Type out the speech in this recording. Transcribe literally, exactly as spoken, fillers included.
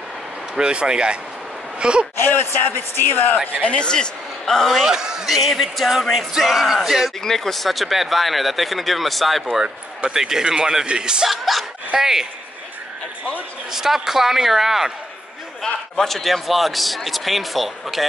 Really funny guy. Hey, what's up? It's Steve-O, and this is only David Dobrik's vlog. Big Nick was such a bad Viner that they couldn't give him a sideboard, but they gave him one of these. Hey! I told you. Stop clowning around. I watch your damn vlogs. It's painful, okay?